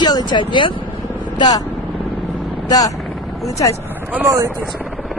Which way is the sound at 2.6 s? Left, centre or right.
Left.